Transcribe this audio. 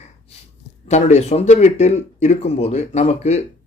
தன்னுடைய சொந்த வீட்டில் இருக்கும்போது நமக்கு